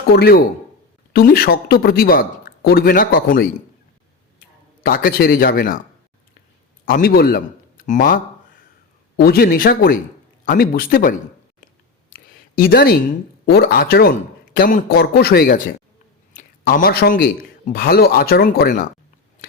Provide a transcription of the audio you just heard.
করলেও তুমি শক্ত প্রতিবাদ করবে না কখনোই, তাকে ছেড়ে যাবে না। আমি বললাম, মা, ও যে নেশা করে আমি বুঝতে পারি। ইদানিং ওর আচরণ কেমন কর্কশ হয়ে গেছে, আমার সঙ্গে ভালো আচরণ করে না।